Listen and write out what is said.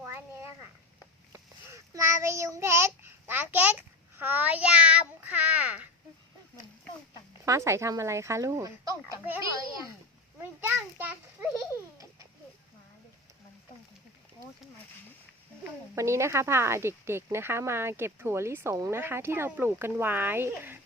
หัวนี้นะคะ มาไปยุงเค้กกับเค้กหอยามค่ะ ฟ้าใสทำอะไรคะลูก มันต้องจัง เค้กหอยามมันต้องจะซี่ วันนี้นะคะพาเด็กๆนะคะมาเก็บถั่วลิสงนะคะ ที่เราปลูกกันไว้